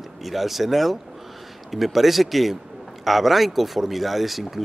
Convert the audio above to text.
Irá al Senado y me parece que habrá inconformidades incluso.